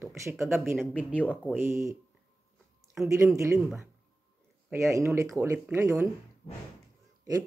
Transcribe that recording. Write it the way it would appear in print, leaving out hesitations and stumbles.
Kasi kagabi nag-video ako eh, ang dilim-dilim ba. Kaya inulit ko ulit ngayon.